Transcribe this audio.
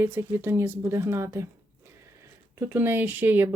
Квітоніс буде гнати. Тут у неї ще є.